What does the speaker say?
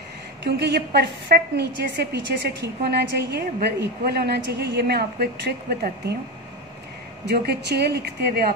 क्योंकि ये परफेक्ट नीचे से पीछे से ठीक होना चाहिए, इक्वल होना चाहिए। ये मैं आपको एक ट्रिक बताती हूँ जो कि चे लिखते हुए आप।